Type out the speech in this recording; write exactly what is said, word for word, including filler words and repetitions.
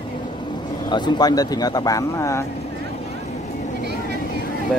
Ở xung quanh đây thì người ta bán về.